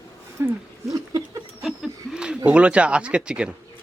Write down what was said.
ওগুলো হচ্ছে আজকের চিকেন।